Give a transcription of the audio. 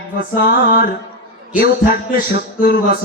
বছর, কেউ থাকবে 70 বছর।